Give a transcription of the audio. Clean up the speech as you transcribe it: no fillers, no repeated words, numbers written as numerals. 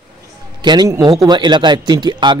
ক্যানিং মহকুমা এলাকায় তিনটি।